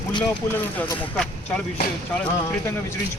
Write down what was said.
ముళ్ళ పూలలు ఉంటుంది ఒక మొక్క, చాలా విపరీతంగా విజృంచి.